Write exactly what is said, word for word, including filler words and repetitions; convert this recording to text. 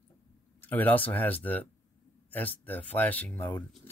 Oh, it also has the S, the flashing mode.